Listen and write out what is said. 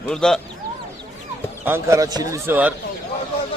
Burada Ankara çillisi var.